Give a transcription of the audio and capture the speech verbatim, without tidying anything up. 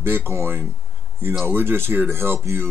Bitcoin. You know, we're just here to help you.